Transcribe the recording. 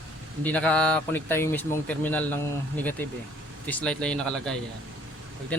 Hindi nakakonekta yung mismong terminal ng negative eh. Test light lang yung nakalagay. Yan. Pag